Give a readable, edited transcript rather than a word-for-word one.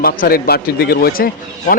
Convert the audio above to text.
বাচ্চা রেট বাড়তির দিকে রয়েছে। অনেক।